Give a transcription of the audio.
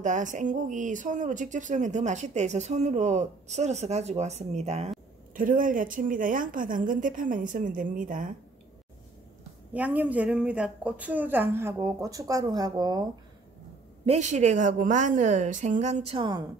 생고기 손으로 직접 썰면 더 맛있다 해서 손으로 썰어서 가지고 왔습니다. 들어갈 야채입니다. 양파, 당근, 대파만 있으면 됩니다. 양념 재료입니다. 고추장하고 고춧가루하고 매실액하고 마늘, 생강청.